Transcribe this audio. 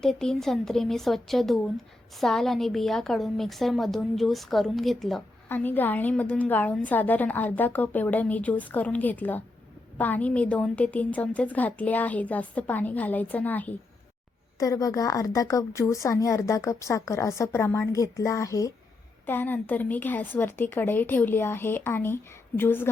ते 3 संत्रे मी स्वच्छ धुवून साल आणि बिया काढून मिक्सरमधून ज्यूस करून घेतलं आणि गाळणीमधून गाळून साधारण अर्धा कप एवढं मी ज्यूस करून घेतलं. पाणी मी 2 ते 3 चमचेच घातले आहे, जास्त पाणी घालायचं नाही. तर बघा, अर्धा कप ज्यूस आणि अर्धा कप साखर असं प्रमाण घेतलं आहे. त्यानंतर मी गॅसवरती कढई ठेवली आहे आणि ज्यूस.